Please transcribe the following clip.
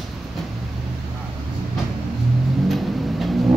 (no speech)